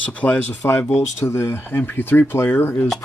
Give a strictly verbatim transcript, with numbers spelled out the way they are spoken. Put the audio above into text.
Supplies the five volts to the M P three player is